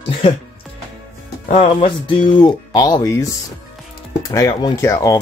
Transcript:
Let's do Ollies. I got one cat.